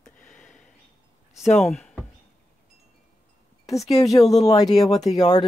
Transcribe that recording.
So this gives you a little idea what the yard